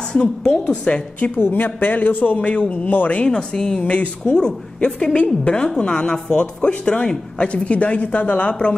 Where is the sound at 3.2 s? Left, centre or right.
Centre.